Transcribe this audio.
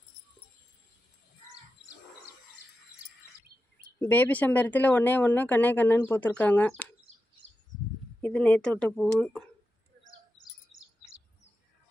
Baby செம்பருத்தியில் ஒன்றே ஒன்று கண்ணே கண்ணுன்னு பூத்துருக்காங்க. இது நேற்று விட்ட பூ.